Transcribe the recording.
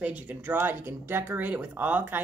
Page. You can draw it, you can decorate it with all kinds.